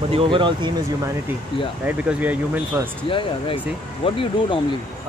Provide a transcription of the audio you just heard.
But the overall theme is humanity. Yeah. Right? Because we are human first. Yeah, right. See? What do you do normally?